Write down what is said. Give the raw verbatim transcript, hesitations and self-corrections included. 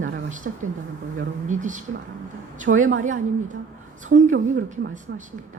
나라가 시작된다는 걸 여러분 믿으시기 바랍니다. 저의 말이 아닙니다. 성경이 그렇게 말씀하십니다.